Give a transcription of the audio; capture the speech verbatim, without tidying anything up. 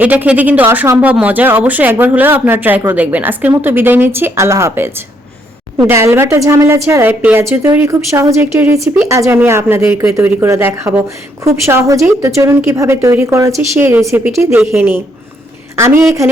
এটা খেতে কিন্তু অসম্ভব মজার, অবশ্যই একবার হলেও আপনারা ট্রাই করে দেখবেন। আজকের মতো বিদায় নিচ্ছি, আল্লাহ হাফেজ। ডাল বাটা ঝামেলা ছাড়াই পেঁয়াজু তৈরি খুব সহজ একটি রেসিপি আজ আমি আপনাদেরকে তৈরি করে দেখাবো খুব সহজেই। তো চলুন কিভাবে তৈরি করেছি সেই রেসিপিটি দেখে নিই। আমি এখানে।